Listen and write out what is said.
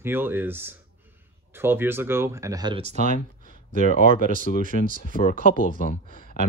Kneel is 12 years ago and ahead of its time. There are better solutions for a couple of them, and